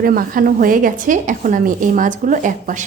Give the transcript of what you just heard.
মাখানো হয়ে গেছে। এখন আমি এই মাছগুলো এক পাশে।